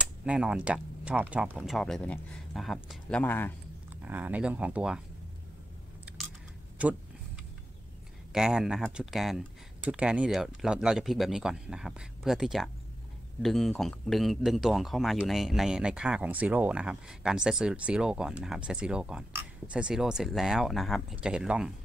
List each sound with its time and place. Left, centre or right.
0.0 s speech: centre
4.0 s speech: centre
6.8 s speech: centre
8.3 s speech: centre